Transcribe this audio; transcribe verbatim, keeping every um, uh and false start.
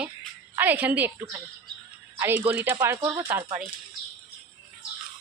আর এখান দিয়ে একটুখানি, আর এই গলিটা পার করবো তারপরে।